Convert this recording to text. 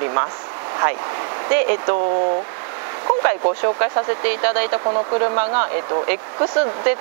ります。はい。で、今回ご紹介させていただいたこの車が、XZ。